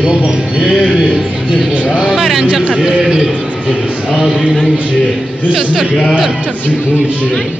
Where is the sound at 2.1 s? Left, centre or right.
Centre.